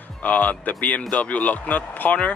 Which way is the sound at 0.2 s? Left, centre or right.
Left.